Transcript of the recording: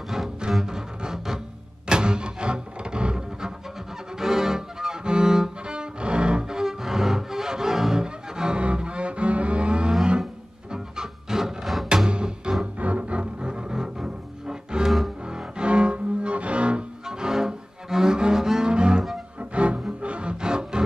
(no speech)